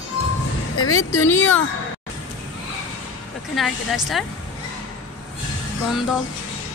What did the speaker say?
Evet, dönüyor. Bakın arkadaşlar. Gondol.